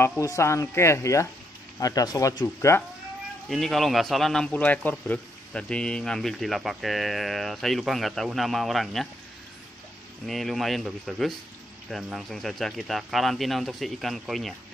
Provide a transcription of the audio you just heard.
Aku sanke ya. Ada sowa juga. Ini kalau nggak salah 60 ekor bro. Tadi ngambil di lapake, saya lupa nggak tahu nama orangnya. Ini lumayan bagus-bagus. Dan langsung saja kita karantina untuk si ikan koinya.